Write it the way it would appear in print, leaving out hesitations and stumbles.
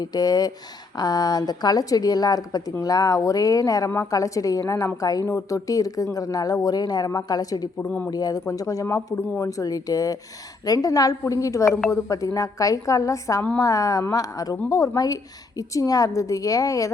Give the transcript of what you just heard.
அந்த களைச்செடியெல்லாம் இருக்குது பார்த்திங்களா, ஒரே நேரமாக களைச்செடி, ஏன்னா நமக்கு 500 தொட்டி இருக்குங்கிறதுனால ஒரே நேரமாக களைச்செடி பிடுங்க முடியாது, கொஞ்சம் கொஞ்சமாக பிடுங்குவோன்னு சொல்லிட்டு 2 நாள் பிடுங்கிட்டு வரும்போது பார்த்திங்கன்னா கை கால்லாம் செம்ம ரொம்ப ஒரு மாதிரி இச்சிங்காக இருந்தது. ஏன்?